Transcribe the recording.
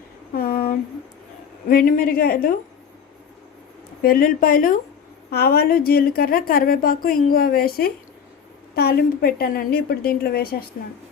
వెండిమిరగాయలు, వెల్లుల్లిపాయలు, ఆవాలు, జీలకర్ర, కరివేపాకు, ఇంగువ వేసి తాలింపు పెట్టానండి. ఇప్పుడు దీంట్లో వేసేస్తున్నాను.